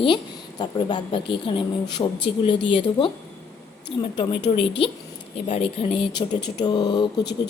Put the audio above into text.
তারপরে বাদবাকি এখানে আমি সবজিগুলো দিয়ে দেবো। আমার টমেটো রেডি। এবার এখানে ছোটো ছোটো কুচি কুচি।